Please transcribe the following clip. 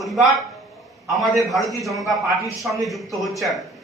পরিবার আমাদের ভারতীয় জনতা পার্টির সঙ্গে যুক্ত হচ্ছেন।